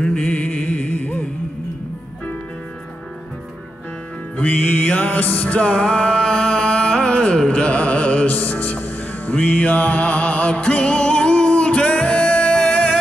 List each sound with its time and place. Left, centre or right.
0.0 s music: left
4.4 s music: left